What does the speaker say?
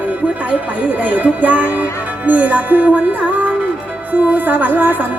ผู้ตายไปได้ทุกอย่าง นี่ล่ะคือหนทาง สู่สวรรค์ละสัน